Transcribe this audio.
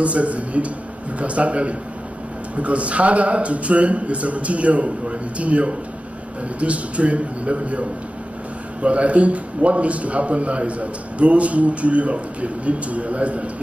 Sets they need, you can start early. Because it's harder to train a 17-year-old or an 18-year-old than it is to train an 11-year-old. But I think what needs to happen now is that those who truly love the game need to realize that.